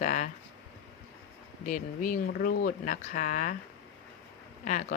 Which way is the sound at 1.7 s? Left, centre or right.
Left.